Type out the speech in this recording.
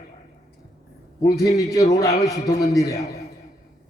પુલથી નીચે રોડ આવે, સીધો મંદિરે આવે.